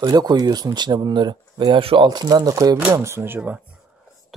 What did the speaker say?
Öyle koyuyorsun içine bunları. Veya şu altından da koyabiliyor musun acaba?